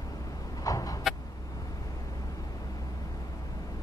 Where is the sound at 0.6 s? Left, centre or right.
Left.